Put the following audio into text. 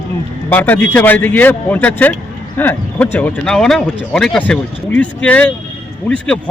বার্তা দিচ্ছে, বাড়িতে গিয়ে পৌঁছাচ্ছে। হ্যাঁ, হচ্ছে, হচ্ছে না হওয়া না, হচ্ছে, অনেকটা সেভ হচ্ছে। পুলিশকে।